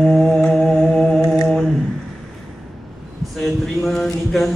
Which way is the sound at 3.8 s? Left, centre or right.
Centre.